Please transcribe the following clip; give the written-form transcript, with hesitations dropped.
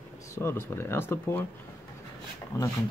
So, das war der erste Pol. Und dann kommt